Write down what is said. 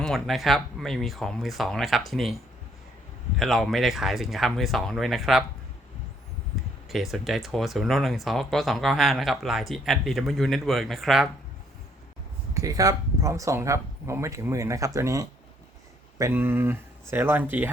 งหมดนะครับ ไม่มีของมือสองนะครับที่นี่ และเราไม่ได้ขายสินค้ามือสองด้วยนะครับ โอเค สนใจโทร 0 1 2 9 2 9 5 นะครับไลน์ที่ @dw network นะครับ โอเคครับ พร้อมส่งครับ งบไม่ถึงหมื่นนะครับตัวนี้ เป็น Celeron G